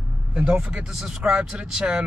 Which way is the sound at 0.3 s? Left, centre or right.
Right.